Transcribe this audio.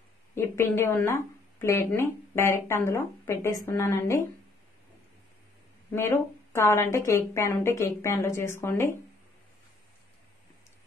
ఈ పిండి ఉన్న ప్లేట్ని డైరెక్ట్ అందులో పెట్టేస్తున్నానండి. మీరు కావాలంటే కేక్ ప్యాన్ ఉంటే కేక్ ప్యాన్లో చేసుకోండి.